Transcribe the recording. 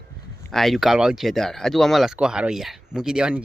આ રહ્યું કાલવાળું ખેતર. હજુ આમાં લસકો હારો યાર, મૂકી દેવાની.